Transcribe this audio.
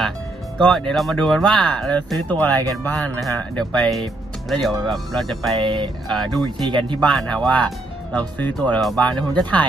ก็เดี๋ยวเรามาดูกันว่าเราซื้อตัวอะไรกันบ้างนะฮะเดี๋ยวไปแล้วเดี๋ยวแบบเราจะไป ดูอีกทีกันที่บ้านนะฮะว่าเราซื้อตัวอะไรมาบ้างเดี๋ยวผมจะถ่าย